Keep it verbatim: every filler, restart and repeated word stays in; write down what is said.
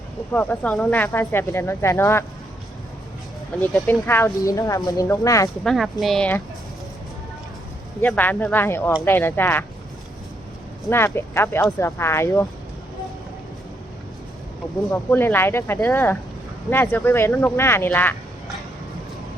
ลูกพ่อก็ซองน้องนาพาแซ่บไปแล้วเนาะจ้าเนาะ วันนี้ก็เป็นข้าวดีเนาะค่ะวันนี้นกนาสิมาหับแม่ พยาบาลเพิ่นว่าให้ออกได้แล้วจ้า นกนาไปกลับไปเอาเสื้อผ้าอยู่ ขอบคุณขอบคุณหลายๆเด้อค่ะเด้อ น่าจะไปไว้น้ำนกหน้านี่ละ